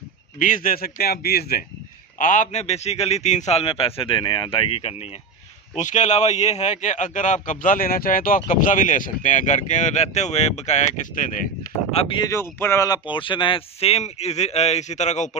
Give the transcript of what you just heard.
20 दे सकते हैं, आप 20 दें। आपने बेसिकली 3 साल में पैसे देने हैं, अदायगी करनी है। उसके अलावा ये है कि अगर आप कब्ज़ा लेना चाहें तो आप कब्ज़ा भी ले सकते हैं, घर के रहते हुए बकाया किस्तें दें। अब ये जो ऊपर वाला पोर्शन है, सेम इसी तरह का ऊपर।